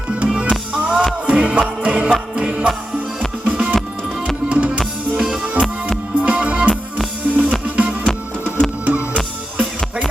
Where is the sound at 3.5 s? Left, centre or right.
Right.